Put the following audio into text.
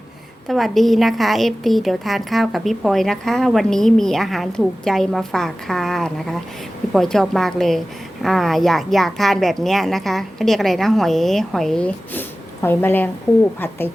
สวัสดีนะคะ FT เดี๋ยวทานข้าวกับพี่พลอยนะคะ วันนี้มีอาหารถูกใจมาฝากค่ะนะคะ พี่พลอยชอบมากเลย อยากทานแบบเนี้ยนะคะเขาเรียกอะไรนะหอยแมลงภู่ผัดไต